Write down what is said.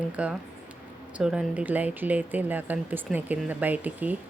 ఇంకా చూడండి, లైట్లు అయితే ఇలా కనిపిస్తున్నాయి కింద బయటికి.